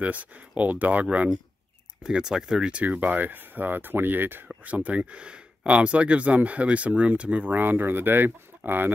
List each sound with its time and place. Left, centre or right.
0.0 s speech: right
2.0 s speech: centre; by 8.9 s right